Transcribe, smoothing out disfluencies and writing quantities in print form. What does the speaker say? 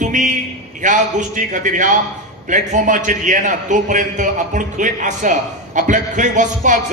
तुमी ह्या गोष्टी खातीर ह्या प्लॅटफॉर्माचेर येना तो पर्यंत आपूण खंय आसा, आपल्याक खंय वचपाक.